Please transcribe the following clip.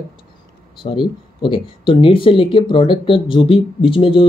sorry, okay, तो need से लेके प्रोडक्ट का जो भी बीच में जो